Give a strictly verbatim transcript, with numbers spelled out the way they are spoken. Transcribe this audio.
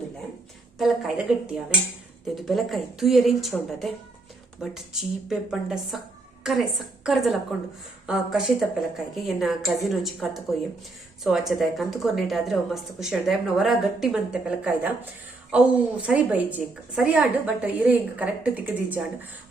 ಪೆಲಕಾಯ್ದ ಗಟ್ಟಿ ಅವೆ. ಇದು ಪೆಲಕಾಯಿ ತೂಯರೆ ಇಂಚ ಉಂಡತೆ, ಬಟ್ ಚೀಪೆ ಪಂಡ ಸಕ್ಕರೆ ಸಕ್ಕರೆದ ಲಕ್ಕೊಂಡು ಕಷಿತ ಪೆಲಕಾಯಿಗೆ ಎನ್ನ ಕಸಿನ್ ಒಂಜಿ ಕಂತು ಕೊರಿಯೆ. ಸೊ ಅಚ್ಚದ ಕಂತು ಕೊರ್ನೇಟಾದ್ರೆ ಅವು ಮಸ್ತ್ ಖುಷಿ ಆಂಡ್. ಹೊರ ಗಟ್ಟಿ ಮಂತೆ ಪೆಲಕಾಯ್ದ ಅವು ಸರಿ ಬೈಜಿ, ಸರಿ ಆಂಡ್, ಬಟ್ ಇರೆ ಇಂಕ್ ಕರೆಕ್ಟ್ ತಿಕ್ಕದಿಜ್ಜಾಂಡ್.